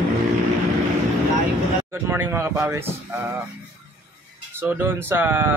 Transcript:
Good morning mga kapawis. So doon sa